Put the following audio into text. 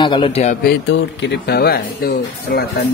Kalau di HP itu kiri bawah itu selatan.